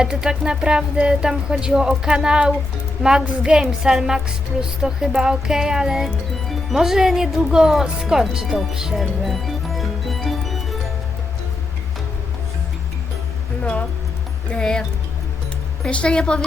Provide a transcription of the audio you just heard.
To tak naprawdę tam chodziło o kanał Max Games, ale Max Plus to chyba ok, ale może niedługo skończy tą przerwę. No. Jeszcze nie powiem.